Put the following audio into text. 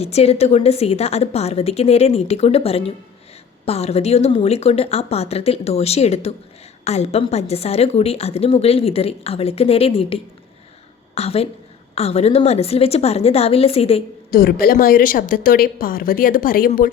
വലിച്ചെടുത്തുകൊണ്ട് സീത അത് പാർവതിക്ക് നേരെ നീട്ടിക്കൊണ്ട് പറഞ്ഞു. പാർവതിയൊന്ന് മൂളിക്കൊണ്ട് ആ പാത്രത്തിൽ ദോശയെടുത്തു. അല്പം പഞ്ചസാര കൂടി അതിനു മുകളിൽ വിതറി അവൾക്ക് നേരെ നീട്ടി. അവനൊന്നും മനസ്സിൽ വെച്ച് പറഞ്ഞതാവില്ല സീതേ. ദുർബലമായൊരു ശബ്ദത്തോടെ പാർവതി അത് പറയുമ്പോൾ.